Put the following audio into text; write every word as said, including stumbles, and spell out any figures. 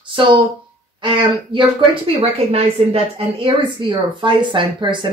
So um, you're going to be recognizing that an Aries, Leo, or fire sign person.